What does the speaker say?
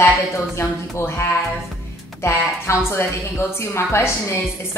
Glad that those young people have that counsel that they can go to. My question is,